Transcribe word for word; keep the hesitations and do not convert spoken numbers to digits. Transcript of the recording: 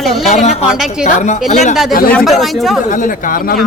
എല്ലാവരും എന്നെ കോൺടാക്ട് ചെയ്തോ. എല്ലാവരും കാരണം- അല്ലല്ല, അല്ല, നമ്പർ വാങ്ങിച്ചോ. അല്ലല്ല, കാരണം.